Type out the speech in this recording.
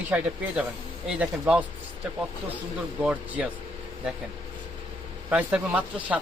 শাড়িটা পেয়ে যাবেন। এই দেখেন ব্লাউজটা কত সুন্দর গর্জিয়াস, দেখেন প্রাইস থাকবে মাত্র।